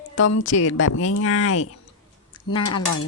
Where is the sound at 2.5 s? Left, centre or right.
Centre.